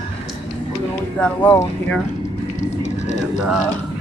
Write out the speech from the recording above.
We're gonna leave that alone here. And